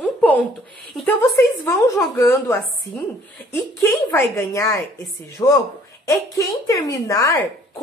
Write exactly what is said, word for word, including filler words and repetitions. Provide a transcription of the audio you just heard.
Um ponto. Então, vocês vão jogando assim, e quem vai ganhar esse jogo é quem terminar.